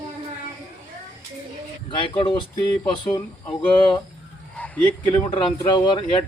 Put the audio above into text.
गायकवाड वस्तीपासून अवघं 1 किलोमीटर अंतरावर या.